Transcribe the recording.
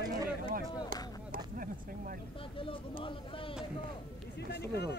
Swing.